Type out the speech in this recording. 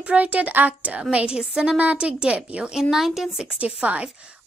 Celebrated actor made his cinematic debut in 1965.